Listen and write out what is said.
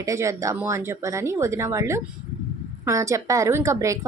చేద్దాము అని చెప్పనని వదిన వాళ్ళు చెప్పారు. ఇంకా బ్రేక్ఫాస్ట్.